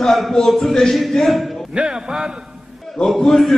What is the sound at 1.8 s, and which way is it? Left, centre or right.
Speech, centre.